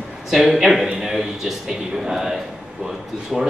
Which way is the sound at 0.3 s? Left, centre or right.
Centre.